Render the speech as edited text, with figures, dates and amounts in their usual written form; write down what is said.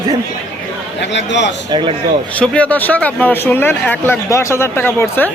1,10,000। 1,10,000। সুপ্রিয় দর্শক, আপনারা শুনলেন 1,10,000 টাকা পড়ছে।